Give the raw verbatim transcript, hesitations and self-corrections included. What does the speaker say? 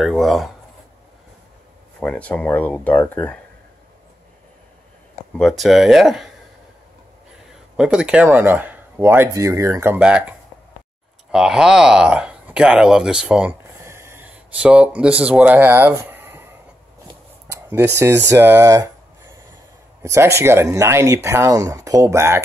Very well. Point it somewhere a little darker. But uh, yeah, let me put the camera on a wide view here and come back. Aha! God, I love this phone. So this is what I have. This is, uh, it's actually got a ninety pound pullback.